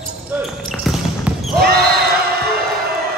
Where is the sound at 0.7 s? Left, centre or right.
Centre.